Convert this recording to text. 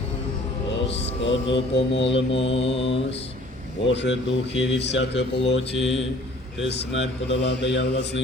Господу помолимось. Боже духів і всякої плоті, Ти смерть подолав, даяв.